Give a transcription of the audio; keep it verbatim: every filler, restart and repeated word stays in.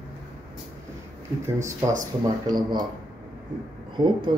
Aqui tem um espaço para a máquina lavar roupa.